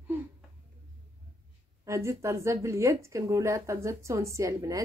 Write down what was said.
هذه الطرزه باليد كنقولوا لها الطرزه التونسية البنات.